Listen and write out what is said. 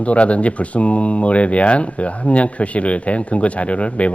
온도라든지 불순물에 대한 그 함량 표시를 된 근거 자료를 매번.